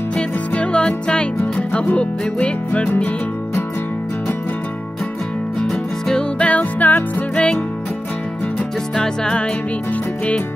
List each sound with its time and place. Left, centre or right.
0.1 s music: left
5.6 s music: centre
6.4 s music: left
8.9 s music: centre